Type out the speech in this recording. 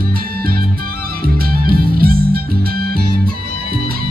(no speech)